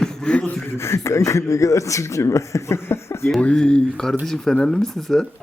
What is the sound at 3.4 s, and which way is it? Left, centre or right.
A man's voice, centre.